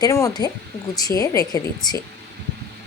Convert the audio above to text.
এর মধ্যে গুছিয়ে রেখে দিচ্ছি।